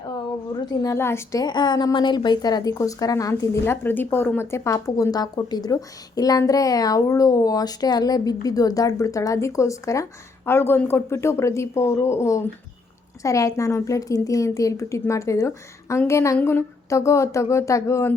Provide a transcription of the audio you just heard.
ಒಬ್ಬರು ತಿನ್ನಲ್ಲ ಅಷ್ಟೇ. ನಮ್ಮ ಮನೇಲಿ ಬೈತಾರೆ, ಅದಕ್ಕೋಸ್ಕರ ನಾನು ತಿಂದಿಲ್ಲ. ಪ್ರದೀಪ್ ಅವರು ಮತ್ತು ಪಾಪುಗೊಂದು ಹಾಕ್ಕೊಟ್ಟಿದ್ರು. ಇಲ್ಲಾಂದರೆ ಅವಳು ಅಷ್ಟೇ ಅಲ್ಲೇ ಬಿದ್ದು ಬಿದ್ದು ಒದ್ದಾಡ್ಬಿಡ್ತಾಳೆ. ಅದಕ್ಕೋಸ್ಕರ ಅವಳಿಗೊಂದು ಕೊಟ್ಬಿಟ್ಟು ಪ್ರದೀಪ್ ಅವರು ಸರಿ ಆಯ್ತು ನಾನು ಒಂದು ಪ್ಲೇಟ್ ತಿಂತೀನಿ ಅಂತ ಹೇಳ್ಬಿಟ್ಟು ಇದು ಮಾಡ್ತಾಯಿದ್ರು. ಹಂಗೆ ನನಗೂ ತಗೋ ತಗೋ ತಗೋ ಅಂತ.